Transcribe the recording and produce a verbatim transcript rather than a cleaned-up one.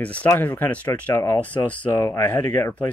The stockings were kind of stretched out also, so I had to get replaced.